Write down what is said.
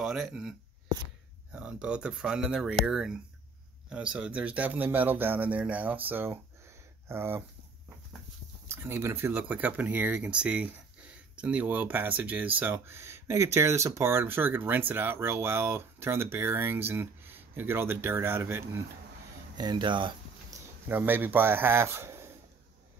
On it, and on both the front and the rear, and so there's definitely metal down in there now. So, and even if you look like up in here, you can see it's in the oil passages. So I could tear this apart. I'm sure I could rinse it out real well, turn the bearings, and get all the dirt out of it, and maybe buy a half.